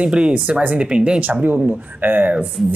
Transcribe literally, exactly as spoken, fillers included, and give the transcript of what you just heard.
Sempre ser mais independente, abrir, é,